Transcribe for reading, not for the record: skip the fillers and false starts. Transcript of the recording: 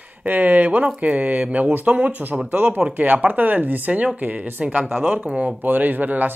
Bueno, que me gustó mucho, sobre todo porque aparte del diseño, que es encantador, como podréis ver en las